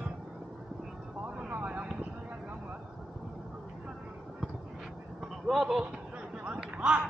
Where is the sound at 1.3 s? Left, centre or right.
Right.